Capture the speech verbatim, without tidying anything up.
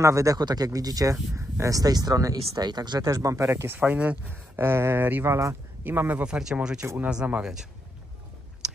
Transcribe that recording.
Na wydechu, tak jak widzicie, z tej strony i z tej. Także też bumperek jest fajny, e, Rivala i mamy w ofercie, możecie u nas zamawiać.